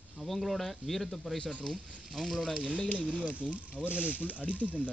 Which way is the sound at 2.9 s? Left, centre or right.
Right.